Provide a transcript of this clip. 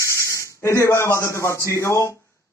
এই যে এভাবে বাজাতে পারছি। এবং